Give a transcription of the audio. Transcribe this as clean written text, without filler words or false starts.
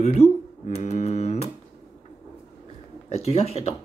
Doudou. Là, tu viens, je t'attends.